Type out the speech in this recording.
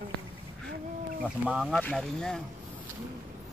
Nggak semangat nyarinya.